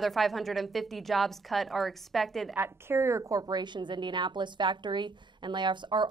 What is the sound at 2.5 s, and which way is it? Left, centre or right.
Speech, right.